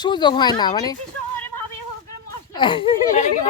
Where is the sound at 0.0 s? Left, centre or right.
Centre.